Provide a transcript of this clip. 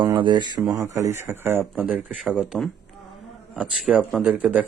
বাংলাদেশ মহাখালী শাখায় আপনাদেরকে স্বাগতম। আজকে আপনাদেরকে।